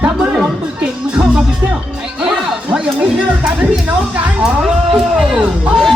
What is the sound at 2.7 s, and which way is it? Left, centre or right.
Music, centre.